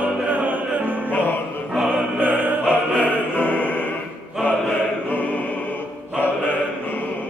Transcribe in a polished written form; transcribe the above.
할렐루.